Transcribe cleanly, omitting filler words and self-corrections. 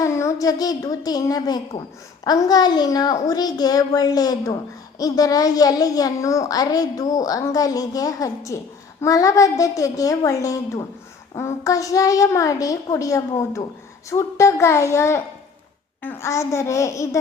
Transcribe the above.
ಜಗಿದು ತಿನ್ನಬೇಕು. ಅಂಗಾಲಿನ ಉರಿಗೆ ಒಳ್ಳೆಯದು. ಇದರ ಎಲೆಯನ್ನು ಅರೆದು ಅಂಗಾಲಿಗೆ ಹಚ್ಚಿ. ಮಲಬದ್ಧತೆಗೆ ಒಳ್ಳೆಯದು. ಕಷಾಯ ಮಾಡಿ ಕುಡಿಯಬಹುದು. ಸುಟ್ಟ ಗಾಯ ಆದರೆ.